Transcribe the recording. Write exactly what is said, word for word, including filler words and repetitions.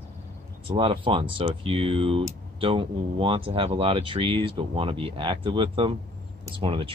It's a lot of fun. So if you don't want to have a lot of trees but want to be active with them, it's one of the